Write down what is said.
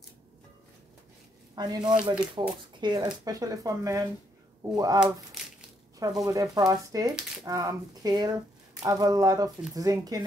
And you know already, folks, kale, especially for men who have trouble with their prostate, kale have a lot of zinc in.